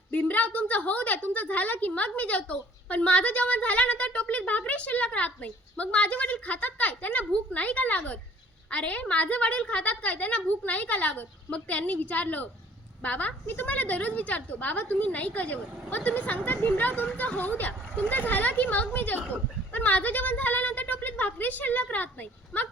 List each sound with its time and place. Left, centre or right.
0.1 s a woman's voice: centre